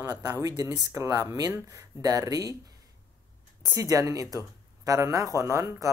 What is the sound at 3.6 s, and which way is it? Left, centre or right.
Speech, right.